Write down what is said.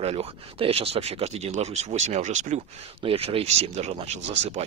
Лег. Да я сейчас вообще каждый день ложусь в 8, я уже сплю, но я вчера и в 7 даже начал засыпать.